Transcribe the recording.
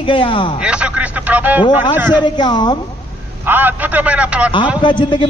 गया। యేసుక్రీస్తు ప్రభు वो आश्चर्य काम ఆ అద్భుతమైన పనులు आपका जिंदगी।